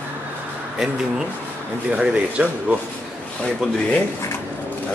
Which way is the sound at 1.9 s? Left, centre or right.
Right.